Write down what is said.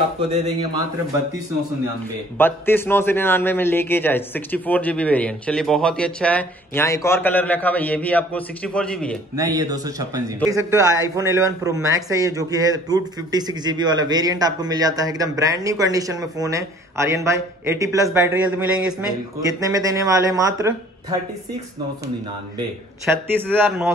आपको दे देंगे मात्र 32,999। 32,999 में लेके जाए 64 GB variant. चलिए बहुत ही अच्छा है। यहाँ एक और कलर रखा हुआ है, ये भी आपको 64 GB है? नहीं, ये 256 GB। देख सकते हो iPhone 11 Pro Max है ये, जो कि है 256 GB वाला वेरिएंट आपको मिल जाता है। एकदम brand new condition में फोन है। आर्यन भाई 80 plus battery health मिलेंगे इसमें। कितने में देने वाले हैं? मात्र 36,999। 36,900।